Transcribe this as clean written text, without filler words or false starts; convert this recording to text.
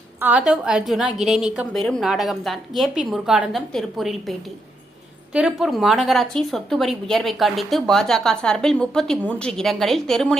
ஆதவ் அர்ஜுனா இடைநீக்கம் வெறும் நாடகம்தான். ஏ.பி. முருகானந்தம் திருப்பூரில் பேட்டி. திருப்பூர் மாநகராட்சி சொத்து வரி உயர்வை கண்டித்து பாஜக சார்பில் 33 இடங்களில் தெருமுனை.